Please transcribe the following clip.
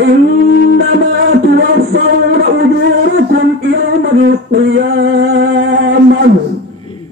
Innama tuwaffawna ujurakum yawmal qiyamah.